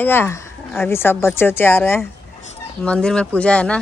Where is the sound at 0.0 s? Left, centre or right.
Centre.